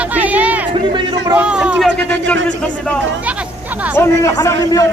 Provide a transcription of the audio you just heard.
주님의 이름으로 승리하게 된 줄 믿습니다. 십자가, 십자가. 오늘 하나님이여.